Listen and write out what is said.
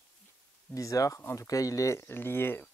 Bizarre, en tout cas il est lié.